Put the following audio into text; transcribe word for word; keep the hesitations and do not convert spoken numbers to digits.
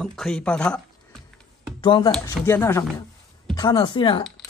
可以把它装在手电筒上面。它呢虽然。